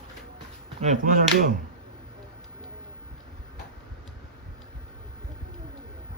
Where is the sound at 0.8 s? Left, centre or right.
Right.